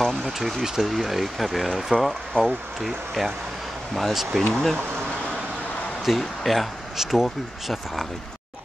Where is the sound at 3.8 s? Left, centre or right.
Centre.